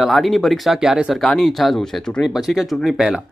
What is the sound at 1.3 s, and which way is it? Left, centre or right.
Speech, centre.